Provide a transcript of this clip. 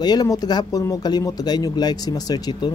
Ayaw lang mo tagahapon mo kalimot tagay nyo like si Master Chito.